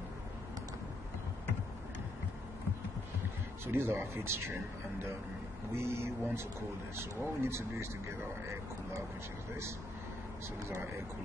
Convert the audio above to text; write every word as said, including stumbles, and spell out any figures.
So this is our feed stream, and um, we want to cool this. So what we need to do is to get our air cooler, which is this. So this is our air cooler.